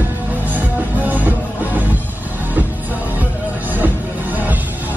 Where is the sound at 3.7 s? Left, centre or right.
Right.